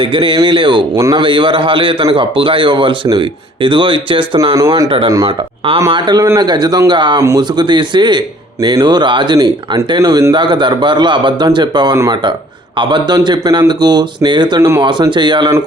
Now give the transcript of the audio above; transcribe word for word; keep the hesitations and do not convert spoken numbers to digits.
దగ్గర ఏమీ లేవు, ఉన్న వెయ్యి వరహాలు ఇతనికి అప్పుగా ఇవ్వవలసినవి, ఇదిగో ఇచ్చేస్తున్నాను అంటాడనమాట. ఆ మాటలు విన్న గజ దొంగ ముసుగు తీసి, నేను రాజుని అంటే నువ్వు ఇందాక దర్బార్లో అబద్ధం చెప్పావన్నమాట. అబద్ధం చెప్పినందుకు స్నేహితుడిని మోసం చెయ్యాలను.